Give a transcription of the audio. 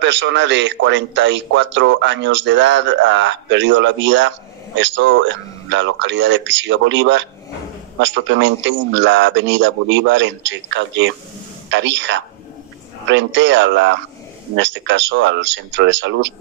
Persona de 44 años de edad ha perdido la vida, esto en la localidad de Pisiga Bolívar, más propiamente en la avenida Bolívar, entre calle Tarija, frente a la, en este caso, al centro de salud.